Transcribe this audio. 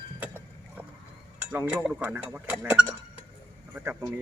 ลองโยกดูก่อนนะครับว่าแข็งแรงไหมแล้วก็จับตรงนี้